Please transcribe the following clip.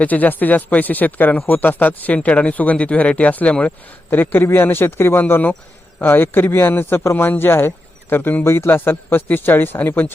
त्याचे जास्तीत जास्त पैसे शेतकऱ्यांना होत असतात सेंटेड आणि सुगंधित व्हेरायटी असल्यामुळे. तर एकरी बियाणं शेतकरी बांधवांनो, एकरी बियाणाचं प्रमाण जे आहे तर तुम्ही बघितलं असाल 35, 40 आणि 45.